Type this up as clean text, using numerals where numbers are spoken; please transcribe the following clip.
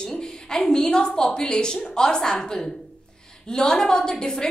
And mean of population or sample. Learn about the different